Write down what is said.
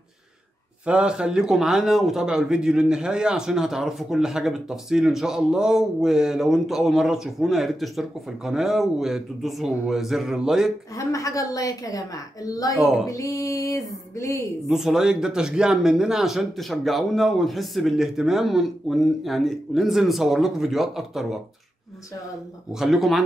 فخليكم معانا وتابعوا الفيديو للنهاية عشان هتعرفوا كل حاجة بالتفصيل إن شاء الله. ولو انتوا أول مرة تشوفونا يا ريت تشتركوا في القناة وتدوسوا زر ال like. أهم حاجة ال like يا جماعة، ال like please please، دوسوا like، ده تشجيعا مننا عشان تشجعونا ونحس بالاهتمام يعني وننزل نصور لكم فيديوهات أكتر وأكتر إن شاء الله. وخليكم معانا.